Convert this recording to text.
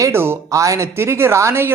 నేడు ఆయన తిరిగి రానయ్య.